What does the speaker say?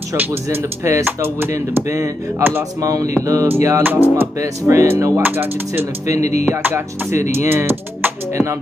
Troubles in the past, throw it in the bin. I lost my only love, yeah, I lost my best friend. No, I got you till infinity, I got you till the end. And I'm